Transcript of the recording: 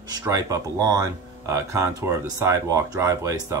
Stripe up a lawn, contour of the sidewalk, driveway, stuff.